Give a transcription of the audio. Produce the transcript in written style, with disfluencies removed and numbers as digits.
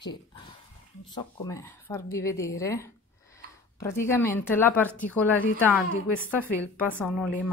Che non so come farvi vedere. Praticamente la particolarità di questa felpa sono le